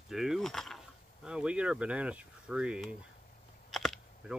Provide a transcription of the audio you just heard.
Do? We get our bananas for free. We don't.